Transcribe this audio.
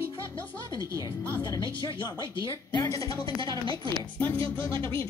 Crap, no slop in the ear. Oz gotta make sure you're awake, dear. There are just a couple things I gotta make clear. Sponge feel good like the.